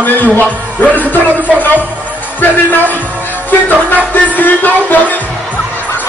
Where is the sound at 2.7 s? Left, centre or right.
Left.